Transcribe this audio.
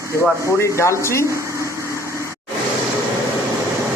এবার পনির ঢালছি।